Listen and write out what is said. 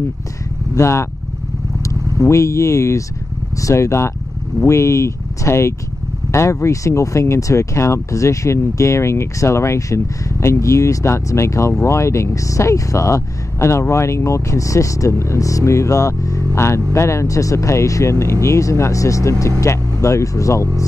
That we use so that we take every single thing into account, position, gearing, acceleration, and use that to make our riding safer and our riding more consistent and smoother and better anticipation, in using that system to get those results.